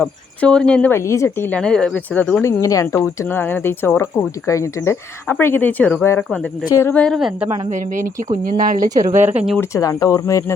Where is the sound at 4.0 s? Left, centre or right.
Left.